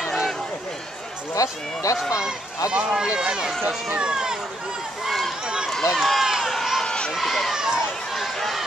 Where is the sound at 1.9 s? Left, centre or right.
Left.